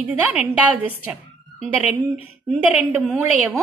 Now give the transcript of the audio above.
இதுதான் ரெண்டாவது ஸ்டெப். இந்த ரெண்டு மூலையவும்.